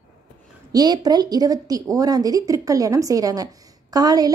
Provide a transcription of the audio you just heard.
April 21ஆம் தேதி திருக்கல்யாணம் செய்கிறாங்க. காலையில்.